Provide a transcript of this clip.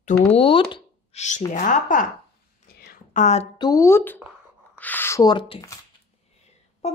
Тут шляпа, а тут шорты.